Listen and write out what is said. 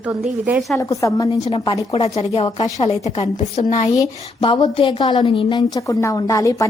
ఉంటుంది. విదేశాలకు సంబంధించిన పని కూడా జరిగే అవకాశాలు అయితే కనిపిస్తున్నాయి. భావోద్వేగాలను నిర్ణయించకుండా ఉండాలి. పని.